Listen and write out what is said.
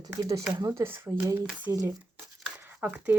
Тоді досягнути своєї цілі. Актив.